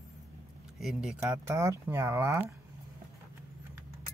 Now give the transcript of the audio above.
Indikator nyala.